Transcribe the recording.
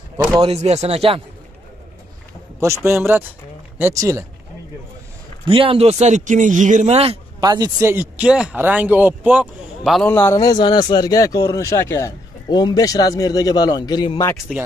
Bozoringiz bersin akam. Qo'shib qo'ying, брат. Necha yili? Bu ham do'stlar 2020, pozitsiya 2, rangi oppoq. Balonlarimiz mana sizlarga ko'rinishi aka. 15 razmerdagi balon, Green Max degan.